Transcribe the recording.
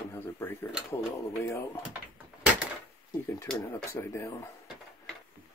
One has a breaker pulled all the way out. You can turn it upside down.